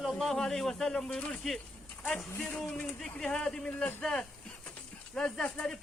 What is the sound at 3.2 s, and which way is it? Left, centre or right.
A man's voice, centre.